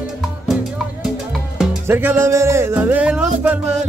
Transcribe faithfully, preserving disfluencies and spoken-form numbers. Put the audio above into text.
Cerca de la vereda de los Palmares.